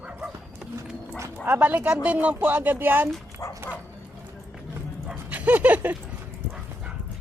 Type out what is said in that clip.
Ah, balikan din lang po agad yan.